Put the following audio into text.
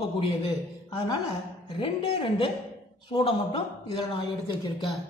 கூடியது. அதனால் ரெண்டே ரெண்டு சூடம் மட்டும் இதில் நான் எடுத்து வச்சுருக்கேன்.